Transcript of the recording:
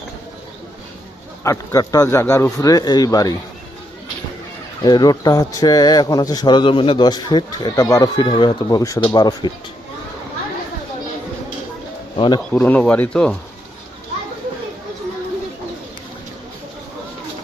8 কাঠা জায়গার উপরে এই বাড়ি। এই রোডটা হচ্ছে এখন হচ্ছে সরজমিনে 10 ফিট, এটা 12 ফিট হবে হয়তো ভবিষ্যতে 12 ফিট। অনেক পুরনো বাড়ি তো।